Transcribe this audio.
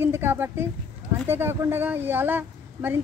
కాబట్టి అంతేకాకుండా ఇలా మరి.